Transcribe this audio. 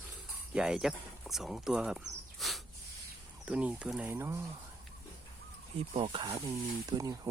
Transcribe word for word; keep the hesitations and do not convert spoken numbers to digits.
ใหญ่จักสองตัวครับ ตัวนี้ตัวไหนเนาะ ที่ปอกขาไม่มีตัวนี้